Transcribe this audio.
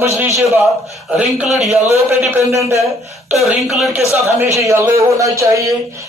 समझ लीजिए बात, रिंकल्ड येलो पे डिपेंडेंट है तो रिंकल्ड के साथ हमेशा येलो होना चाहिए।